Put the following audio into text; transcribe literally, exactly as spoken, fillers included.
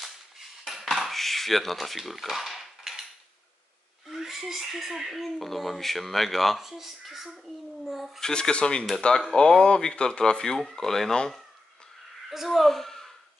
Świetna ta figurka. I wszystkie są inne. Podoba mi się mega. Wszystkie są inne. Wszystkie są inne, tak? O, Wiktor trafił kolejną. Złą.